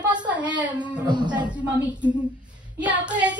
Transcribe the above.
पास तो है चाची मामी, ये आपको ऐसी।